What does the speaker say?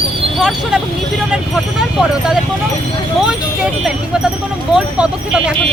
ধর্ষণ এবং নিপীড়নের ঘটনার পরেও তাদের কোনো বোল্ড স্টেটমেন্ট কিংবা তাদের কোনো বোল্ড পদক্ষেপ আমি এখন।